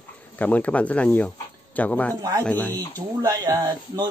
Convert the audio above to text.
Cảm ơn các bạn rất là nhiều. Chào các bạn. Bye bye. Chú lại nuôi.